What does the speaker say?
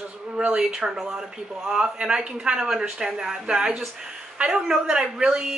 Really turned a lot of people off, and I can kind of understand that. I don't know that I really